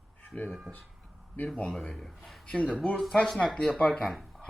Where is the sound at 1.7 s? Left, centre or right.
Centre.